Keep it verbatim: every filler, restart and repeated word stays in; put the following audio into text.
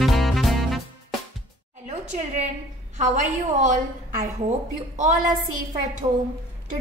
Hello children, how are you all? I hope you all are safe at home.